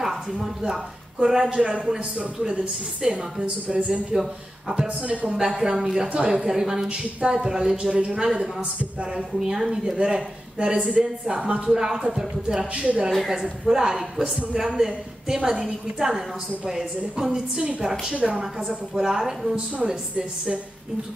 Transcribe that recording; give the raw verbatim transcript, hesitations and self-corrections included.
In modo da correggere alcune storture del sistema. Penso per esempio a persone con background migratorio che arrivano in città e per la legge regionale devono aspettare alcuni anni di avere la residenza maturata per poter accedere alle case popolari. Questo è un grande tema di iniquità nel nostro paese. Le condizioni per accedere a una casa popolare non sono le stesse in tutti